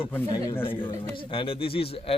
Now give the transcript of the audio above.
Thank you, thank you very much. And this is.